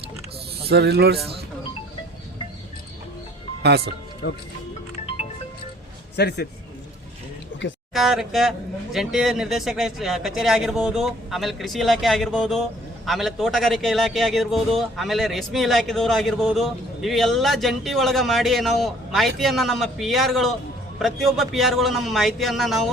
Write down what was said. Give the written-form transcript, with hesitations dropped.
Sir, ಇಲ್ಲಿ ನೋಡಿ sir. ಹಾಂ ಸರ್. ಸರಿ ಸರಿ. ಸರ್ಕಾರಕ್ಕೆ ಜಂಟಿ ನಿರ್ದೇಶಕರ ಕಚೇರಿ ಆಗಿರ್ಬೋದು, ಆಮೇಲೆ ಕೃಷಿ ಇಲಾಖೆ ಆಗಿರ್ಬೋದು, ಆಮೇಲೆ ತೋಟಗಾರಿಕೆ ಇಲಾಖೆ ಆಗಿರ್ಬೋದು, ಆಮೇಲೆ ರೇಷ್ಮೆ ಇಲಾಖೆದವರು ಆಗಿರ್ಬೋದು, ಇವೆಲ್ಲ ಜಂಟಿ ಒಳಗೆ ಮಾಡಿ ನಾವು ಮಾಹಿತಿಯನ್ನು ನಮ್ಮ PRಗಳು, ಪ್ರತಿಯೊಬ್ಬ PRಗಳು ನಮ್ಮ ಮಾಹಿತಿಯನ್ನು ನಾವು.